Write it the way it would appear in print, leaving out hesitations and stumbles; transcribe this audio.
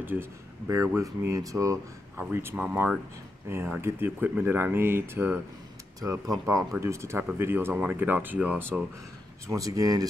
Just bear with me until I reach my mark and I get the equipment that I need to pump out and produce the type of videos I want to get out to y'all. So just once again, just